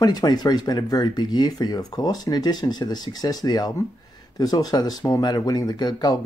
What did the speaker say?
2023 has been a very big year for you, of course. In addition to the success of the album, there's also the small matter of winning the Golden